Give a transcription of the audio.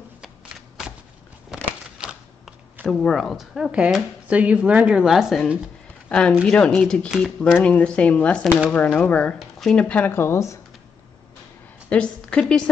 The World. Okay, so you've learned your lesson. You don't need to keep learning the same lesson over and over. Queen of Pentacles. There's could be some